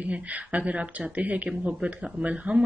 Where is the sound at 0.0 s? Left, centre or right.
Right.